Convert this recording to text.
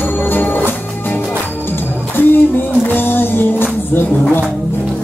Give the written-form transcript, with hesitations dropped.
Ты меня не забывай.